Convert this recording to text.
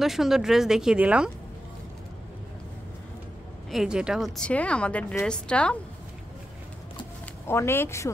সুন্দর ড্রেস দেখিয়ে দিলাম। এই যেটা হচ্ছে আমাদের ড্রেসটা, অনেক সুন্দর।